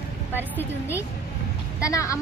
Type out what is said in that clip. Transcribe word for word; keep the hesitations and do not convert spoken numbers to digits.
పరిస్థితి ఉంది. తన.